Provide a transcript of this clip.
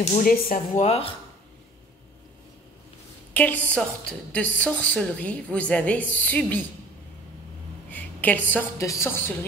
Je voulais savoir quelle sorte de sorcellerie vous avez subie. Quelle sorte de sorcellerie.